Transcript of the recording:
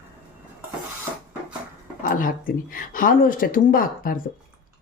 ಹಾಲು ಹಾಕ್ತೀನಿ. ಹಾಲು ಅಷ್ಟೇ, ತುಂಬ ಹಾಕಬಾರ್ದು.